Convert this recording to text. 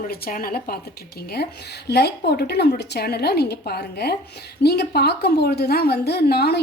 நம்மளோட சேனலை பார்த்துட்ருக்கீங்க. லைக் போட்டுட்டு நம்மளோட சேனலை நீங்கள் பாருங்கள். நீங்கள் பார்க்கும்பொழுது தான் வந்து நானும்.